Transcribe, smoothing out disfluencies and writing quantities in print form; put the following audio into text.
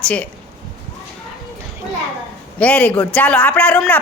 છે. Very good. ચાલો, આપણા રૂમના.